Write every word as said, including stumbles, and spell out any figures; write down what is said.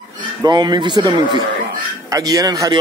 Doomam mi ngi fi, sëtam mi ngi fi. Ak yeneen xar.